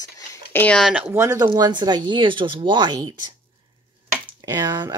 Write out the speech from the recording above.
And one of the ones that I used was white. And